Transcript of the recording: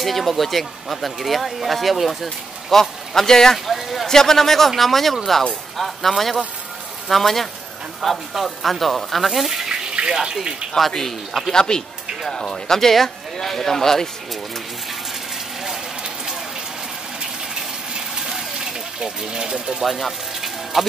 Ini coba goceng, maaf tangan kiri ya. Oh, iya. Makasih ya boleh masuk. Koh, Kamja ya. Siapa namanya Koh? Namanya belum tahu. Namanya Koh? Namanya? Anton. Anton. Anaknya nih? Iya, Ati. Pati. Api-api. Iya. Oh ya, Kamja ya. Iya, tambah laris. Oh, ini. Togenya aja sampai banyak. Habis.